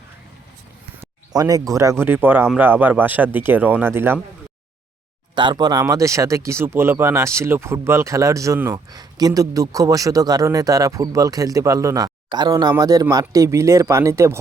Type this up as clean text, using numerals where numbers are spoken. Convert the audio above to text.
অনেক ঘোরাঘুরির পর আমরা আবার বাসার দিকে রওনা দিলাম। তারপর আমাদের সাথে কিছু পোলাপান আসছিল ফুটবল খেলার জন্য, কিন্তু দুঃখবশত কারণে তারা ফুটবল খেলতে পারলো না, কারণ আমাদের মাঠটি বিলের পানিতে।